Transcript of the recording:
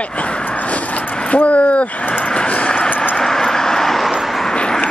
We're